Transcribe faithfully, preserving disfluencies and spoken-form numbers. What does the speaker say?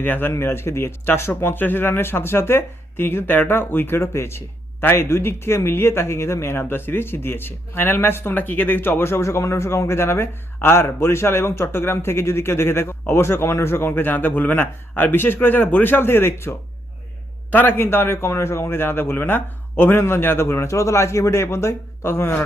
হাসান মিরাজকে দিয়েছে। চারশো পঞ্চাশ রানের সাথে সাথে তিনি কিন্তু তেরোটা উইকেটও পেয়েছে। তাই দুই দিক থেকে মিলিয়ে তাকে কিন্তু man of the series দিয়েছে। ফাইনাল ম্যাচ তোমরা কী কে দেখেছো, অবশ্যই অবশ্যই কমেন্ট বক্সে কমেন্ট করে জানাবে। আর বরিশাল এবং চট্টগ্রাম থেকে যদি কেউ দেখে থাকো, অবশ্যই কমেন্ট বক্সে কমেন্ট করে জানাতে ভুলবে না। আর বিশেষ করে যারা বরিশাল থেকে দেখছো, তারা কিন্তু আমার কমেন্ট বক্সে কমেন্ট করে জানাতে ভুলবে না, অভিনন্দন জানাতে ভুলবে না। চলো তাহলে আজকে ভিডিও এই পর্যন্তই। ততক্ষণ।